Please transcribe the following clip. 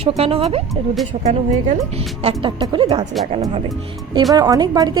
শুকানো হবে, রোদে শুকানো হয়ে গেলে একটা একটা করে গাছ লাগানো হবে। এবার অনেক বাড়িতে।